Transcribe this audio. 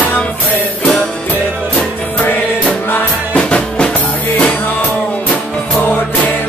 I'm a friend of the devil, it's a friend of mine. I get home before.